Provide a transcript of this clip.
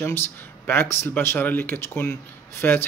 الشمس، بعكس البشرة اللي كتكون فاتحة.